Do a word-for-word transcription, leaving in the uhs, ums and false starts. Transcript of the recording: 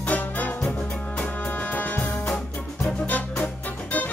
(no speech)